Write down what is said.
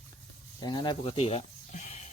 ใช้งานได้ปกติแล้ว